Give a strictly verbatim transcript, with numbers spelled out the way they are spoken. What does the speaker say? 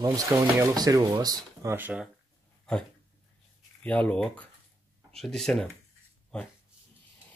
Luăm scaunelul serios, așa. Hai. Ia loc și desenăm. Hai.